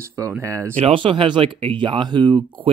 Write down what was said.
Phone has. It also has like a Yahoo